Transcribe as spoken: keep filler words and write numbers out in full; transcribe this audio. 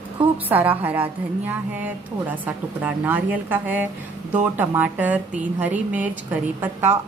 खूब सारा हरा धनिया है, थोड़ा सा टुकड़ा नारियल का है, दो टमाटर, तीन हरी मिर्च, करी पत्ता।